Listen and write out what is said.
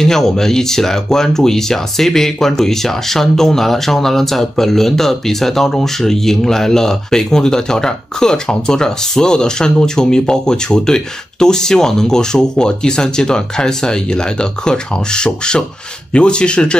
今天我们一起来关注一下 CBA，关注一下山东男篮。山东男篮在本轮的比赛当中是迎来了北控队的挑战，客场作战，所有的山东球迷包括球队都希望能够收获第三阶段开赛以来的客场首胜，尤其是这。